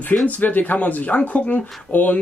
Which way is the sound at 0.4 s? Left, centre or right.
Left.